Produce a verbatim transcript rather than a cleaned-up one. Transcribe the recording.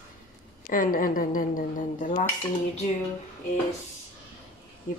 And, and, and, and, and, and the last thing you do is you